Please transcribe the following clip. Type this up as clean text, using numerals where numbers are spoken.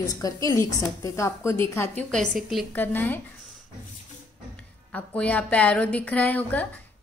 Use करके लिख सकते हैं। तो आपको दिखाती हूँ कैसे क्लिक करना है। आपको यहाँ पे एरो दिख रहा होगा।